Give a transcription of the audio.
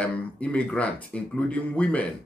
immigrants, including women.